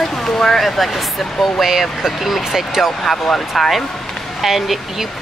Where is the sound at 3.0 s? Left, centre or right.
Centre.